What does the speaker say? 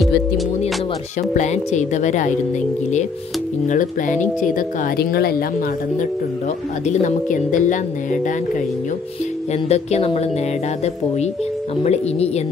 23 എന്ന വർഷം പ്ലാൻ ചെയ്തവരായിരുന്നെങ്കിൽ നിങ്ങൾ പ്ലാനിങ് ചെയ്ത കാര്യങ്ങളെല്ലാം നടന്നിട്ടുണ്ടോ? അതിൽ നമുക്ക് എന്തെല്ലാം നേടാൻ കഴിഞ്ഞു, എന്തൊക്കെ നമ്മൾ നേടാതെ പോയി, നമ്മൾ ഇനി.